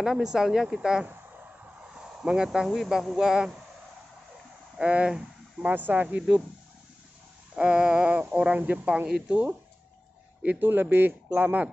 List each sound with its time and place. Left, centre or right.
0.0 s speech: centre
4.7 s speech: centre
7.5 s speech: centre
10.7 s speech: right